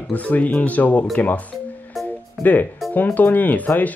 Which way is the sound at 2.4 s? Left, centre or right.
Left.